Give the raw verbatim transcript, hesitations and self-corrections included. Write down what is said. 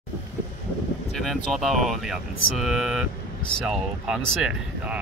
今天抓到两只小螃蟹啊。